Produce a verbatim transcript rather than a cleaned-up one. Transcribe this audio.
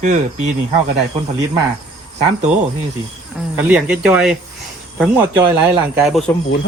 คือปีนี้เฮาก็ได้ผลผลิตมาสามตัวนี่สิ อืม คันเลี้ยงจ่อยๆถ้างัวจ่อยหลายร่างกายบ่สมบูรณ์